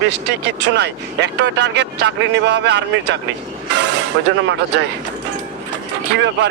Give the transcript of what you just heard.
বৃষ্টি কিচ্ছু নাই, একটাই টার্গেট, চাকরি নিবা হবে, আর্মির চাকরি। ওই জন্য মাঠে যাই। কি ব্যাপার?